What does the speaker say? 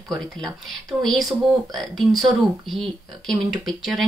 କରିଥିଲା। ତେଣୁ ଏଇସବୁ ଜିନିଷରୁ he came into picture.